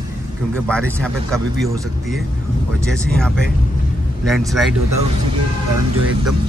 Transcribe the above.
क्योंकि बारिश यहाँ पे कभी भी हो सकती है और जैसे यहाँ पे लैंडस्लाइड होता है उसी के कारण जो एकदम।